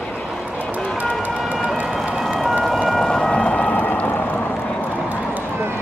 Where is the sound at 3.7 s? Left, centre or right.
Left.